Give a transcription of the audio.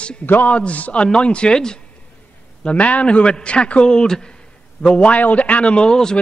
God's anointed, the man who had tackled the wild animals with